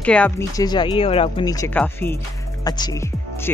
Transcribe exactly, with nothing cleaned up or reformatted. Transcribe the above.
कि आप नीचे जाइए और आपको नीचे काफ़ी अच्छी।